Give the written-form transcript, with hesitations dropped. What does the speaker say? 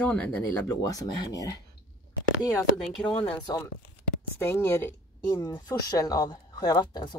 Kranen, den lilla blåa som är här nere. Det är alltså den kranen som stänger införseln av sjövatten som